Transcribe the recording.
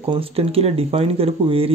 Constant කියලා define කරපු.